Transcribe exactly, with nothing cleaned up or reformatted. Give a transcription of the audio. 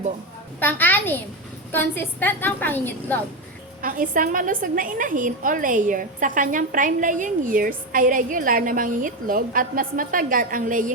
Pang-anim, consistent ang pangingitlog. Ang isang malusog na inahin o layer sa kanyang prime laying years ay regular na mangingitlog at mas matagal ang laying.